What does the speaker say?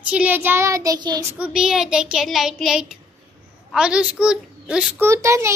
ले जा रहा है। देखिए इसको भी है, देखिए लाइट लाइट, और उसको तो नहीं।